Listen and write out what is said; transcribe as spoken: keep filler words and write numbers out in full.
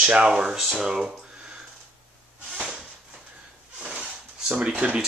Shower, so somebody could be